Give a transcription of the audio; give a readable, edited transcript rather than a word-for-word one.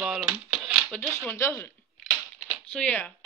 Bottom, but this one doesn't. So yeah.